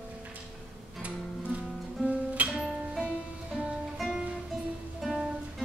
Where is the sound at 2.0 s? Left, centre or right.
Right.